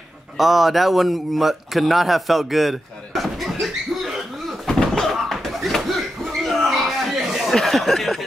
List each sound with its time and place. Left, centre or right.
0.4 s a man's voice: centre
4.6 s door: centre
6.5 s a sound: centre
7.5 s chuckle: centre